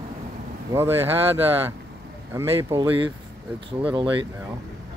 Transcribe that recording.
Well, they had a maple leaf. It's a little late now.